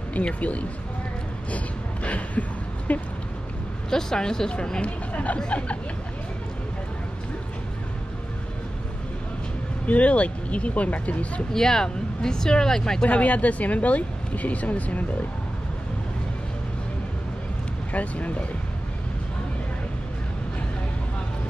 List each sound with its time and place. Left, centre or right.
0.2 s speech: left
2.0 s a sound: left
2.9 s speech: left
3.9 s speech: centre
4.8 s speech: left
9.8 s speech: left
11.5 s speech: centre
13.0 s speech: left
17.9 s speech: left